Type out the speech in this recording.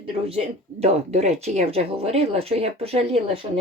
Друзі, до речі, я вже говорила, що я пожаліла, що не